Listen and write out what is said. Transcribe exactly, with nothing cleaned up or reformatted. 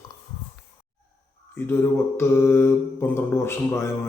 ഇതൊരു പത്ത് പന്ത്രണ്ട് വർഷം പ്രായമായ.